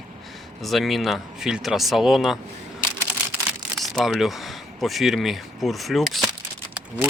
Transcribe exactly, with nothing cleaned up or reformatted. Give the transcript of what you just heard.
Заміна фільтра салона. Ставлю по фірмі Purflux.